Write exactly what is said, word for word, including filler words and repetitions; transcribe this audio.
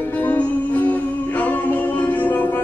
Yalama.